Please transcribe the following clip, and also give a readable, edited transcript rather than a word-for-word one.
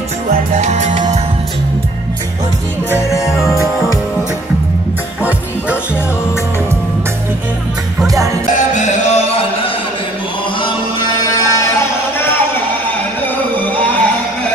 Àlá ó di gbére o, ó di gbóṣe o, ó darí. Ẹ̀bẹ̀ ọ̀ Ànábì Muhammad.